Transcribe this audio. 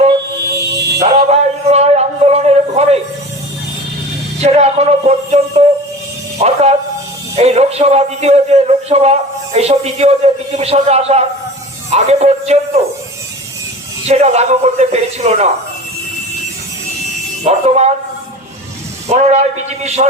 ধারাবাহিক লড়াই আন্দোলনের ফলে সেটা এখনো পর্যন্ত, অর্থাৎ এই লোকসভা দ্বিতীয় যে লোকসভা, এইসব দ্বিতীয় যে বিজেপি সরকার আসার আগে পর্যন্ত সেটা লাগু করতে পেরেছিল না। বর্তমান পুনরায় বিজেপি সরকার।